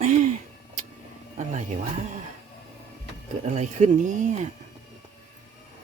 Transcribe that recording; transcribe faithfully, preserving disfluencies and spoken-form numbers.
อะไรวะ เกิดอะไรขึ้นเนี่ย